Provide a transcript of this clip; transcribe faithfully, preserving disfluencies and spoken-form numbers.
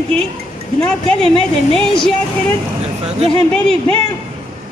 Di nav gelê me de neyên jiyan kirin, li hemberî vê.